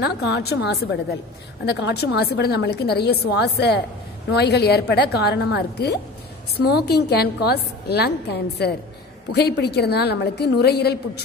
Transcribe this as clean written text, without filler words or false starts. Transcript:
காற்று மாசுபடுதல். அந்த காற்று மாசுபடுதல் நம்மளுக்கு நிறைய சுவாச நோய்கள் ஏற்பட காரணமா இருக்கு. Smoking can cause lung cancer. புகைப்பிடிக்கிறதுனால நம்மளுக்கு நுரையீரல் புற்று.